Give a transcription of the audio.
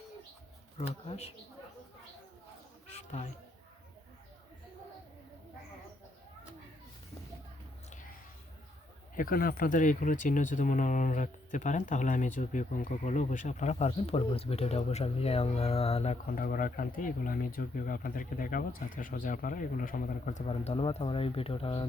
প্রকাশ পায়। এখন আপনাদের এগুলো চিহ্ন যদি মনে রাখতে পারেন তাহলে আমি যোগ বিয়োগ অঙ্ক করলে অবশ্যই আপনারা পারবেন। পরবর্তী ভিডিওটা অবশ্যই আমি আনা খন্ডা করা ক্রান্তি এগুলো আমি যোগ বিয়োগ আপনাদেরকে দেখাবো, যাতে সহজে আপনারা এগুলো সমাধান করতে পারেন। ধন্যবাদ আমার এই ভিডিওটা।